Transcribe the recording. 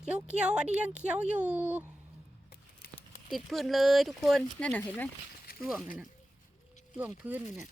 เขียวๆ อันนี้ยังเขียวอยู่ ติดพื้นเลยทุกคน นั่นน่ะ เห็นไหม ร่วงนั่นน่ะ ร่วงพื้นอยู่น่ะ